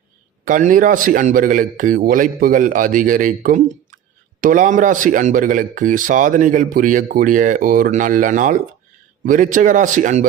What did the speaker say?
கன்னிராசி அன்பர்களுக்கு உழைப்புகள் அதிகரிக்கும். துலாம் ராசி அன்பர்களுக்கு சாதனைகள் புரியக்கூடிய ஒரு நல்ல நாள். விருச்சகராசி.